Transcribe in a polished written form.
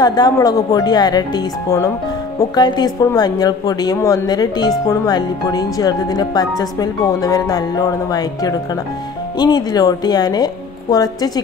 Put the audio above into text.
സാദാ മുളക് പൊടി 1/2 ടീസ്പൂണും 3/4 ടീസ്പൂൺ മഞ്ഞൾപ്പൊടിയും 1.5 ടീസ്പൂൺ മല്ലിപ്പൊടിയും ചേർത്ത് ഇതിന്റെ പച്ച സ്മെൽ പോകുന്നവരെ നല്ലോണം വഴറ്റിയെടുക്കണം. ഇനി ഇതിലോട്ട് ഞാൻ കുറച്ച്